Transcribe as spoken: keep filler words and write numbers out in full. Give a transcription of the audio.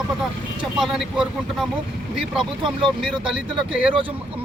చెప్పాలని కోరుకుంటున్నాము. మీ ప్రభుత్వంలో మీరు దళితులకు ఏ రోజు.